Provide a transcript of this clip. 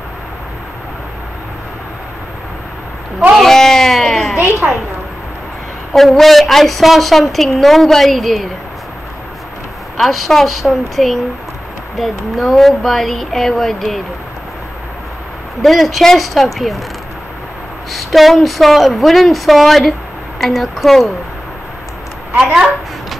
Oh, Yeah. It is daytime now. Oh wait, I saw something nobody did. I saw something that nobody ever did. There's a chest up here. Stone sword, a wooden sword, and a coal. Adam?